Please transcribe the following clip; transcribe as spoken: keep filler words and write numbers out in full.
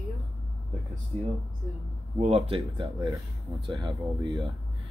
The Castillo. We'll update with that later once I have all the uh,